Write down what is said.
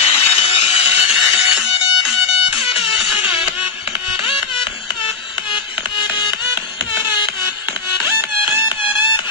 (no speech)